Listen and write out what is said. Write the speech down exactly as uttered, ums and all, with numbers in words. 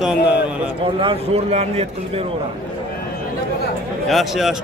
Mana. Qo'chqorlar zo'rlarni yetkazib beraveramiz. Yaxshi, yaxshi.